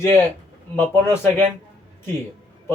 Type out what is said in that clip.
যে 15 সেকেন্ড কি?